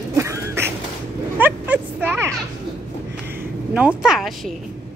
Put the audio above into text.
What's that? No Tashi.